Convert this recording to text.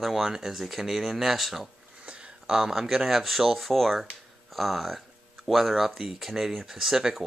Other one is the Canadian National. I'm going to have Shoal 4 weather up the Canadian Pacific.